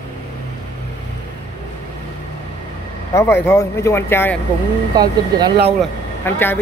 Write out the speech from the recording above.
Đó vậy thôi, nói chung anh trai anh cũng coi kênh Trường Anh lâu rồi. Anh trai.